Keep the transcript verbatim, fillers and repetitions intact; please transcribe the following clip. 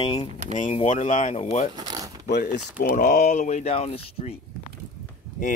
Main water line or what, but it's going all the way down the street.